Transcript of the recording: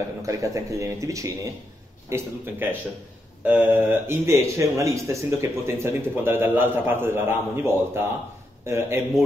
Vengono caricati anche gli elementi vicini e sta tutto in cache. Invece una lista, essendo che potenzialmente può andare dall'altra parte della RAM ogni volta, è molto